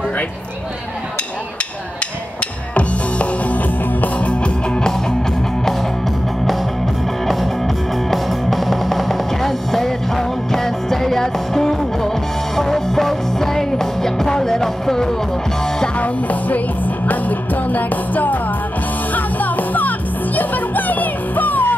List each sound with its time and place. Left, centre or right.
2.7 s music: left
7.2 s music: centre
16.0 s music: left